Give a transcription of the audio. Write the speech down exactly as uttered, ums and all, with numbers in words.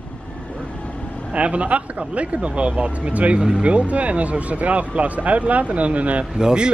En van de achterkant leek het nog wel wat. Met twee van die bulten en dan zo'n centraal geplaatste uitlaat en dan een uh, Dat.